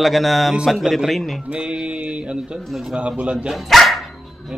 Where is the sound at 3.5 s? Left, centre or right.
Centre.